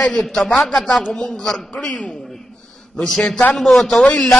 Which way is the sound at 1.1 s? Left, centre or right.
Centre.